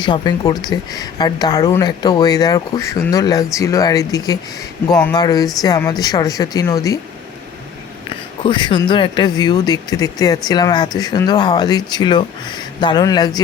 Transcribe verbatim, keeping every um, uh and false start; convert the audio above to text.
Shopping করতে। আর দারুণ একটা ওয়েদার, খুব সুন্দর লাগছিল। আর এদিকে গঙ্গা রয়েছে, আমাদের সরস্বতী নদী। খুব সুন্দর একটা ভিউ দেখতে দেখতে যাচ্ছিলাম। এত সুন্দর হাওয়া দিচ্ছিল, দারুণ লাগছিল।